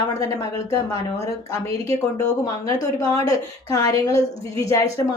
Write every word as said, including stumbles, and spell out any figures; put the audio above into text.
തന്റെ മകൾക്ക് മനോഹർ അമേരിക്കയിൽ കൊണ്ടുപോകും, അങ്ങനത്തെ ഒരുപാട് കാര്യങ്ങൾ വിചാരിച്ചിട്ട്.